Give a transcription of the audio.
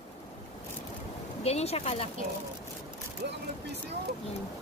Ganyan siya kalaki, oh. Wala kang nag-PC oh. Yan.